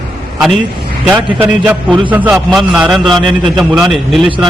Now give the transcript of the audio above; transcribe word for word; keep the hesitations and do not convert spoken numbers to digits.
आणि त्या ठिकाणी ज्या पोलिसांचा अपमान नारायण राणे आणि त्यांच्या मुलाने, निलेश राणे.